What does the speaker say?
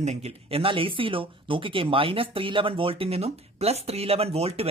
എങ്കിൽ. എന്നാൽ എസിയിലോ നോക്കിക്കേ, -311 വോൾട്ടിൽ നിന്നും +311 വോൾട്ട്.